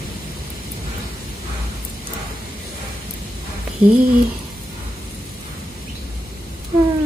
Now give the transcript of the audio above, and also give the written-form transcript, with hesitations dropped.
Hi.